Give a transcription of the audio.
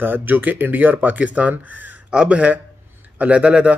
था, जो कि इंडिया और पाकिस्तान अब है अलहदा।